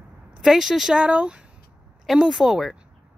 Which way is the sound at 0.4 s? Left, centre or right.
Centre.